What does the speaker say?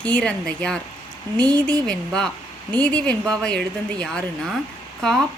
கீரந்தையார். நீதி வெண்பா. நீதி வெண்பாவை எழுதுனது யாருன்னா கா.